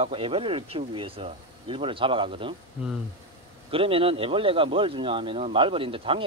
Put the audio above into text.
갖고 애벌레를 키우기 위해서 일벌을 잡아가거든. 그러면은 애벌레가 뭘 주냐 하면은 말벌인데 당에.